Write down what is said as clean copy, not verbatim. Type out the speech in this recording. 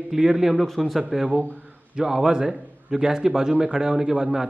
Clearly हम लोग सुन सकते हैं वो जो आवाज़ है जो गैस के बाजू में खड़े होने के बाद में।